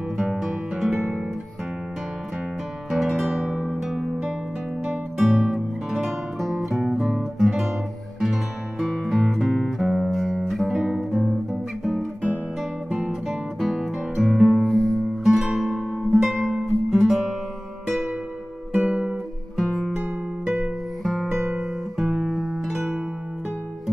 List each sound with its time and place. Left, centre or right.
0.4 s music: centre
2.9 s guitar: centre
3.6 s music: centre
7.3 s guitar: centre
8.2 s music: centre
10.5 s guitar: centre
11.8 s music: centre
15.3 s music: centre
15.6 s music: centre
16.9 s guitar: centre
18.8 s guitar: centre
19.5 s guitar: centre
21.0 s music: centre